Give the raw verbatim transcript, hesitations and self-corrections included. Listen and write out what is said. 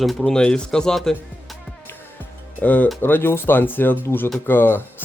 Про неї сказати? Е, Радіостанція дуже така.